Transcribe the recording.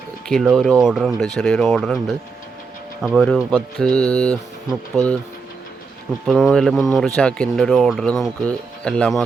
Kilo ഒരു ഓർഡറുണ്ട്, ചെറിയൊരു ഓർഡറുണ്ട്. അപ്പോൾ ഒരു 10 30 മുതൽ 300 ചാക്കിന്റെ ഒരു ഓർഡർ നമുക്ക് എല്ലാ മാസവും.